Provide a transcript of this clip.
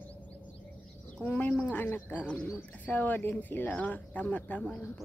Kung may mga anak ka, mag-asawa din sila, tama-tama lang po.